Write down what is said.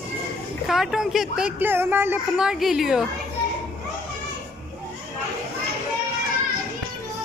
Karton Ket bekle, Ömer'le Pınar geliyor.